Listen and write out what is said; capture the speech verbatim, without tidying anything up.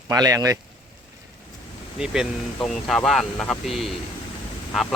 มาแรงเลย นี่เป็นตรงชาวบ้านนะครับที่ หาปลา